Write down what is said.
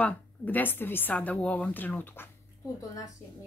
Gde ste vi sada u ovom trenutku? Tu do nas je.